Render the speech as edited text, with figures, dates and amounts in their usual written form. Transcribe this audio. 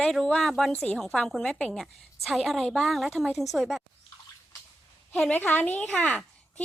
ได้รู้ว่าบอนสีของฟาร์มคุณแม่เป่งเนี่ยใช้อะไรบ้างและทำไมถึงสวยแบบ เห็นไหมคะนี่ค่ะ